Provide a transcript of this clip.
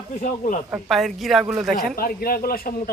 সব গোলাপি। আর পায়ের গিরাগুলো দেখেন। পায়ের গিরাগুলো সব মোটা।